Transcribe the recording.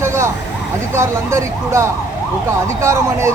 అధికారులందరికీ కూడా ఒక అధికారం అనేది.